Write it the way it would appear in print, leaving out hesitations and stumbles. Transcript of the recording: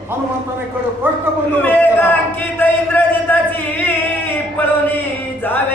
हनुमंताने कडे स्पष्ट बंदोबस्त केला. मेघांकित इंद्रजिताची पळोनी जावे.